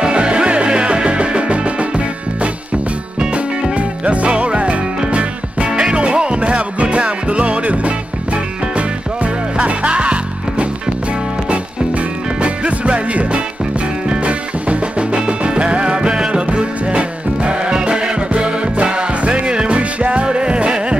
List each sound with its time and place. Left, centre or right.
0.0 s music: right
12.4 s music: right